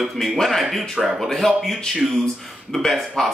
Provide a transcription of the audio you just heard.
With me when I do travel to help you choose the best possible.